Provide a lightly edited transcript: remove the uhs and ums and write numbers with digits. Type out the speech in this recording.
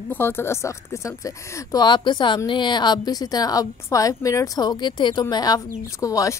बहुत ज़्यादा सख्त किस्म से। तो आपके सामने है, आप भी इसी तरह। अब 5 मिनट्स हो गए थे तो मैं आप इसको वॉश।